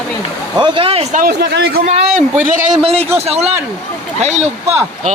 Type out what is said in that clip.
Oh guys, tapos na kami kumain. Pwede kayo maligo sa ulan. Hailog pa.